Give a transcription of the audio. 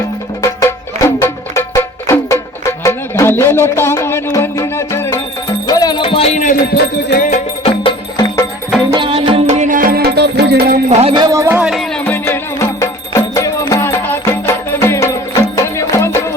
अन घाले लोटांगण वंदिन चरण, डोळ्यानं पाहिन रूप तुझे. प्रेमी आनंदीन अनंत पूजनम भावे वारी नमने नम. तमेव माता पिता तमेव, तमेव बंधु.